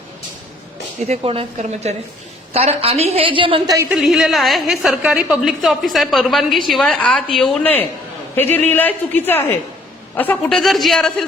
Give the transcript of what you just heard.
इथे कोण आहेत कर्मचारी? कारण आणि हे जे म्हणता इथे लिहिलेलं आहे, हे सरकारी पब्लिकचं ऑफिस आहे, परवानगी शिवाय आत येऊ नये. हे जे लिहिलं आहे चुकीचं आहे. असा कुठे जर GR असेल.